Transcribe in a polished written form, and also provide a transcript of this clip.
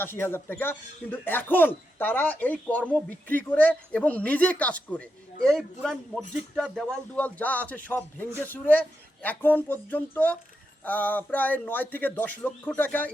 80,000 টাকা। কিন্তু এখন তারা এই কর্ম বিক্রি করে এবং নিজে কাজ করে এই পুরান মসজিদটা দেওয়াল দুয়াল যা আছে সব ভেঙে চুরে এখন পর্যন্ত প্রায় 9 থেকে 10 লক্ষ টাকা।